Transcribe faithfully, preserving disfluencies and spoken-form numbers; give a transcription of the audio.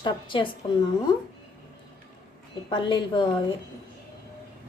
Stuff చేసుకున్నాము. ఈ పల్లీలు.